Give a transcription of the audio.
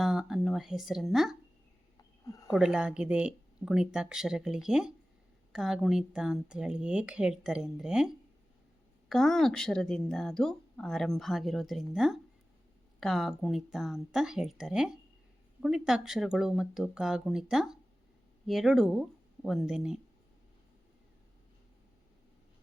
ಅನ್ನುವ ಹೆಸರನ್ನು ಕೊಡಲಾಗಿದೆ. ಗುಣಿತಾಕ್ಷರಗಳಿಗೆ ಕಾಗುಣಿತ ಅಂತೇಳಿ ಏಕೆ ಹೇಳ್ತಾರೆ ಅಂದರೆ, ಕ ಅಕ್ಷರದಿಂದ ಅದು ಆರಂಭ ಆಗಿರೋದ್ರಿಂದ ಕಾಗುಣಿತ ಅಂತ ಹೇಳ್ತಾರೆ. ಗುಣಿತಾಕ್ಷರಗಳು ಮತ್ತು ಕಾಗುಣಿತ ಎರಡೂ ಒಂದೇ.